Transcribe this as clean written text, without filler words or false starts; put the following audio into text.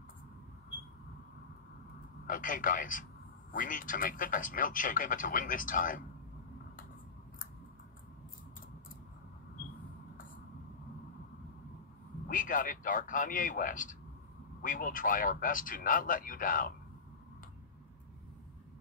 Okay guys. We need to make the best milkshake ever to win this time. We got it, Dark Kanye West. We will try our best to not let you down.